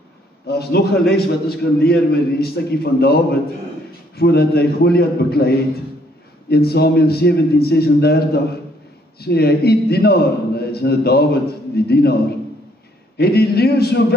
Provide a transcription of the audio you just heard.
Daar's nog 'n les wat ons kan leer oor hierdie stukkie van Dawid voordat hy Goliat beklei het. 1 Samuel 17:36 sê hy, u dienaar, en hy is nou Dawid die dienaar, het die leeu so.